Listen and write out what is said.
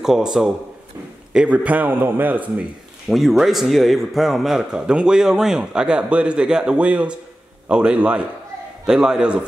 Car, so every pound don't matter to me. When you racing, yeah, every pound matter. Car. Them wheel rims, I got buddies that got the wheels. Oh, they light. They light as a.